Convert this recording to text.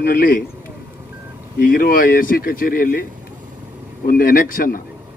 ನಲ್ಲಿ ಈಗಿರುವ AC ಕಚೇರಿಯಲ್ಲಿ ಒಂದು ಎನೆಕ್ಸನ್ನು.